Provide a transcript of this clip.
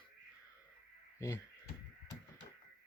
І.